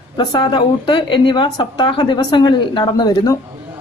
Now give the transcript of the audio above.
പ്രസാദ ഊട്ട് എന്നിവ സപ്താഹ ദിവസങ്ങളിൽ നടന്നുവരുന്നു.